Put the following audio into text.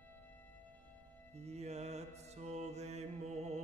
Yet so they mourn.